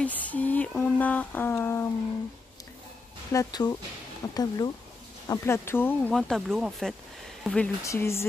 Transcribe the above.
Ici, on a un plateau, un tableau, un plateau ou un tableau en fait. Vous pouvez l'utiliser.